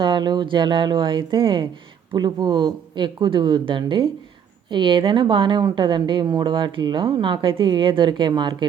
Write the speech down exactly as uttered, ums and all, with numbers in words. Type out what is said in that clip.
జలాలు అయితే పులుపు ఎక్కువ దిగుద్దండి. ఏదైనా బాగానే ఉంటుందండి మూడు వాటిల్లో. నాకైతే ఇవే దొరికాయి మార్కెట్.